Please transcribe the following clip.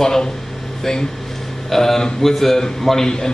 Funnel thing with the money and.